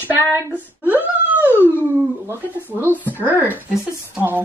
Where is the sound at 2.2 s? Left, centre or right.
Right.